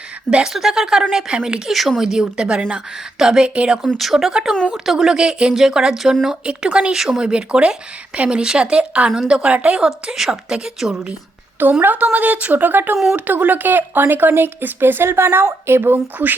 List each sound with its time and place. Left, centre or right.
0.3 s speech: centre
3.9 s speech: centre
11.8 s speech: right
16.1 s speech: right